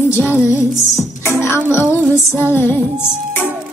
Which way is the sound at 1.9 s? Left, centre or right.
Left.